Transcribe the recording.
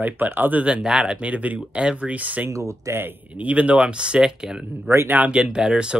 Right? But other than that, I've made a video every single day. And even though I'm sick and right now I'm getting better, so